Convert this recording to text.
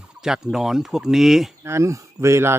จากหนอนพวกนี้นั้นเวลา